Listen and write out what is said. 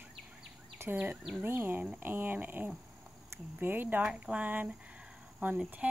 to then, and a very dark line on the